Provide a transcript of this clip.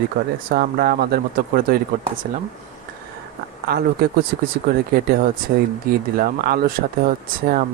করে। সো আমরা আমাদের মতো করে তৈরি করতেছিলাম। আলুকে কুচি কুচি করে কেটে হচ্ছে দিয়ে দিলাম। আলুর সাথে হচ্ছে আমরা।